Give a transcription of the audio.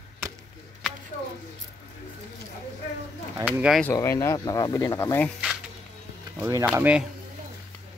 Ayun guys, okay na. Nakabili na kami. Uwi na kami.